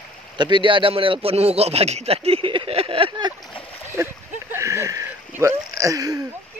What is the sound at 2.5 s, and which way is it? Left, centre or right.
Speech, right.